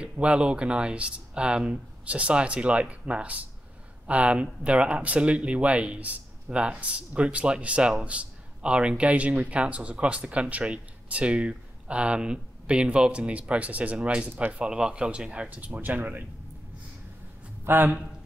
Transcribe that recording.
Well-organised society like MASS, there are absolutely ways that groups like yourselves are engaging with councils across the country to be involved in these processes and raise the profile of archaeology and heritage more generally.